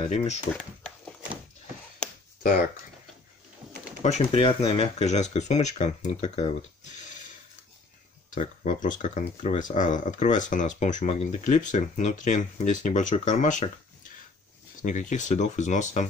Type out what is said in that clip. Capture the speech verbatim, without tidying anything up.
Ремешок. Так. Очень приятная мягкая женская сумочка. Вот такая вот. Так, вопрос, как она открывается. А, открывается она с помощью магнитной клипсы. Внутри есть небольшой кармашек. Никаких следов износа.